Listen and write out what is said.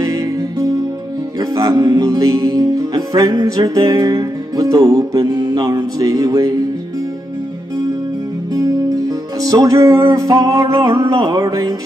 Your family and friends are there, with open arms they wait. A soldier for our Lord, I'm